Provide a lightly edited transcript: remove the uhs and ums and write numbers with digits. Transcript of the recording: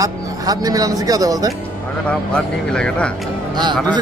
हाथ नहीं मिलाने से क्या होता है बोलते हैं? अगर आप हाथ नहीं मिलाएगा ना, हाँ, खाना।